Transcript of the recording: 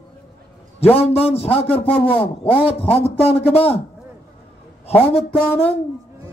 Jomdan Shakir polvon. Ot Homiddanikimi? Homiddaning.